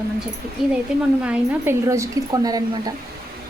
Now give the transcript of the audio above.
అని చెప్పి. ఇదైతే మొన్న మా ఆయన పెళ్లి రోజుకి కొన్నారనమాట.